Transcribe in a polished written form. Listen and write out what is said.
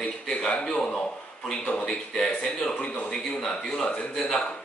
できて、顔料のプリントもできて、染料のプリントもできるなんていうのは全然なく。